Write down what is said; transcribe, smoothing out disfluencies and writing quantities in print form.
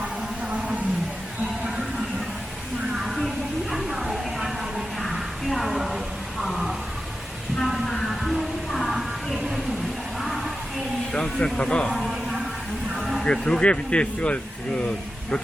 짱센터가 두 개 BTS가 지금.